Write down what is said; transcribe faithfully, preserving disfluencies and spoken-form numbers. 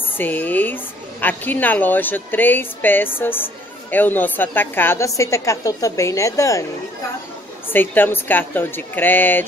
Seis. Aqui na loja, três peças é o nosso atacado. Aceita cartão também, né, Dani? Aceitamos cartão de crédito.